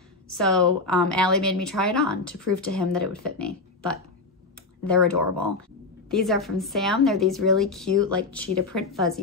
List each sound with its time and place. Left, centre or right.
0.3 s a woman's voice: centre